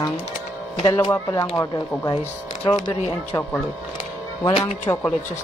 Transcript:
Dalawa pala ang order ko, guys. Strawberry and chocolate. Walang chocolate. So,